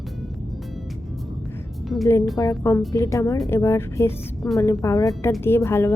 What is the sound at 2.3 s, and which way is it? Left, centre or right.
Speech, centre.